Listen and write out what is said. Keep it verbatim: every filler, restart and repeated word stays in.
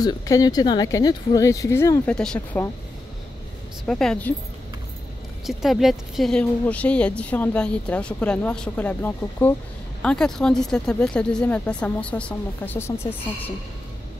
Vous cagnotez dans la cagnotte, vous le réutilisez en fait à chaque fois. C'est pas perdu. Petite tablette Ferrero Rocher, il y a différentes variétés. Là, chocolat noir, chocolat blanc, coco. un quatre-vingt-dix la tablette, la deuxième elle passe à moins soixante, donc à soixante-seize centimes.